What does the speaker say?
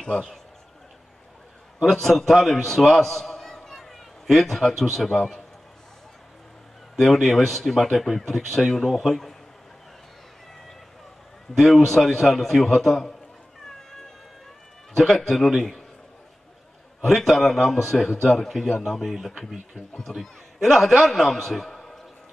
વિશ્વાસ અને શ્રદ્ધા અને વિશ્વાસ એ જ સાચું છે બાપ. દેવની અવશ્ય માટે કોઈ પરીક્ષાયું ન હોય. દેવ ઉષા નિશા નથી હોતા. જગત જનની હરિતારા નામ છે હજાર, કૈયા નામે લખવી કંકુતરી, એના હજાર નામ છે.